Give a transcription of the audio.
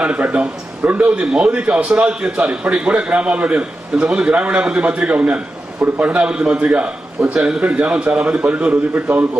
పెట్టడం. రెండవది మౌలిక అవసరాలు తీర్చాలి. ఇప్పటికి కూడా గ్రామాల్లో నేను ఇంతకుముందు గ్రామీణాభివృద్ధి మంత్రిగా ఉన్నాను, ఇప్పుడు పట్టణాభివృద్ధి మంత్రిగా వచ్చాను. ఎందుకంటే జనం చాలా మంది పల్లెటూరు వదిలిపెట్టి టౌన్కు.